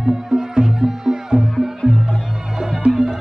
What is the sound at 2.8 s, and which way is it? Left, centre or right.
Music, right.